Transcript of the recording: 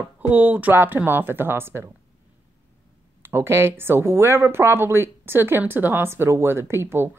Who dropped him off at the hospital. Okay, so whoever probably took him to the hospital were the people.